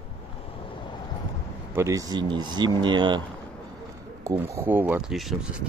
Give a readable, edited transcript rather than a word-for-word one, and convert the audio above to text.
По резине зимняя, Кумхо в отличном состоянии.